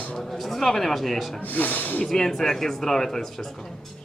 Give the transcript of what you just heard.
Zdrowie najważniejsze. Nic więcej, jak jest zdrowie, to jest wszystko.